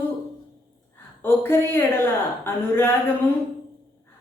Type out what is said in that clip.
ఒకరి ఎడల అనురాగము.